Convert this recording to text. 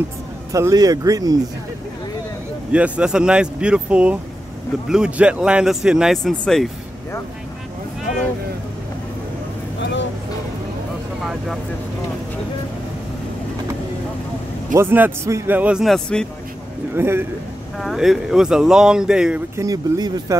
Talia, greetings. Yes, that's a nice, beautiful, the blue jet land us here nice and safe. Yep. Hello. Hello. Oh, somebody dropped this. Wasn't that sweet? That wasn't that sweet? It was a long day. Can you believe it, family?